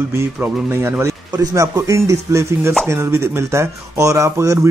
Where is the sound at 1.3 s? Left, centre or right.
Right.